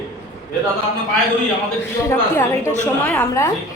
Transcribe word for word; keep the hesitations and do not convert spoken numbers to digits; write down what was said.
এ দাদা, আপনার পায়ে ধরি, আমাদের কি অপরাধ? রাত্রি আড়াইটার সময় আমরা।